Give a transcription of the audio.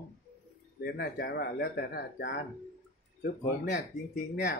เรียนอาจารย์ว่าแล้วแต่ท่านอาจารย์ คือผมเนี่ยจริงๆเนี่ย